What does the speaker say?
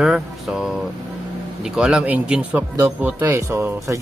So, hindi ko alam, engine swap daw po ito eh. So, sa